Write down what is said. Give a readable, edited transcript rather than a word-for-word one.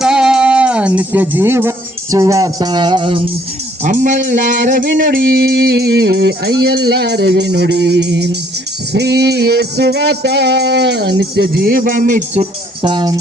నిత్య జీవ వార్త. అమ్మల్లార వినుడి, అయ్యల్లార వినుడి, శ్రీ యేసువార్త నిత్య జీవమిచ్చు.